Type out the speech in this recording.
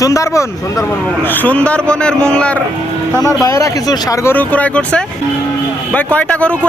সুন্দরবন, সুন্দরবনের মোংলার থানার ভাইয়েরা কিছু ষাঁড় গরু ক্রয় করছে। ভাই কয়টা গরু?